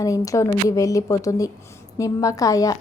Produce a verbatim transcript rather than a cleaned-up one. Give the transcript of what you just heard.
ఇంట్లో నుండి వెళ్ళిపోతుంది. నిమ్మకాయ.